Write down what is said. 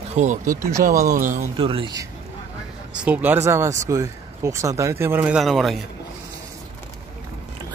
Xo'p, to'rtta yumshoq baloni 14lik. Stoplari заводской, 90 talik temir medani bor ekan.